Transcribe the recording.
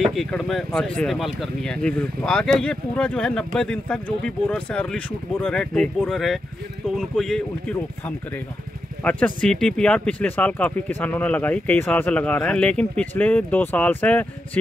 1 एकड़ में उसे इस्तेमाल करनी है। जी बिल्कुल। तो आगे ये पूरा जो है 90 दिन तक जो भी बोरर्स है, early shoot borer है, टॉप बोरर है, तो उनको ये उनकी रोकथाम करेगा। अच्छा, CTPR पिछले साल काफ़ी किसानों ने लगाई, कई साल से लगा रहे हैं, लेकिन पिछले 2 साल से।